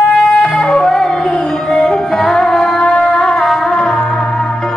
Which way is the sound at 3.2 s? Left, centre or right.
Centre.